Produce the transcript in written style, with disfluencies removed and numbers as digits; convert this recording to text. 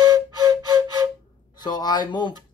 So I moved.